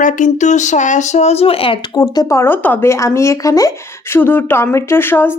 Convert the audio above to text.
কিন্তু soya সসও add করতে পারো, তবে আমি এখানে শুধু টমেটো সস।